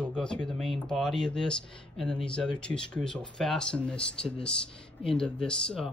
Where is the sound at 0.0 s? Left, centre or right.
Centre.